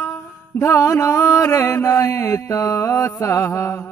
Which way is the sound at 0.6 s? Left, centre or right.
Left.